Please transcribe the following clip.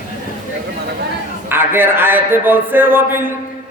আগের আয়াতে বলছে ওয়াবিল।